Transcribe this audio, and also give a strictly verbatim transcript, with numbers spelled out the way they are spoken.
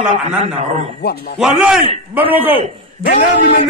La a n'a nayɔrɔ la. Walayi, balimakɛw, gɛlɛya min bɛ.